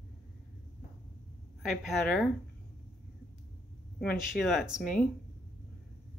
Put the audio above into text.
I pet her when she lets me.